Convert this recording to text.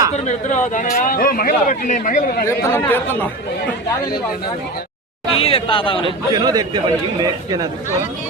మహిళలు పెట్టండి, మహిళలు. देखते।